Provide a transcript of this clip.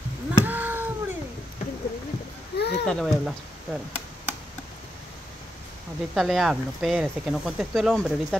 Ahorita le voy a hablar, espera. Ahorita le hablo, espérese, que no contestó el hombre. Ahorita.